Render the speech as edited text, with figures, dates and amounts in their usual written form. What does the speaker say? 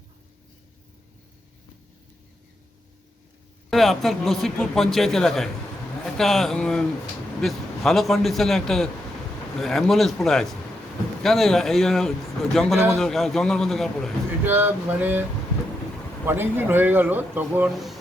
আপনার নসিবপুর পঞ্চায়েত এলাকায় একটা বেশ ভালো কন্ডিশনে একটা অ্যাম্বুলেন্স পড়ে আছে, কেন এই জঙ্গলের মধ্যে কেন পড়ে আছে? এটা মানে অনেক দিন হয়ে গেল, তখন।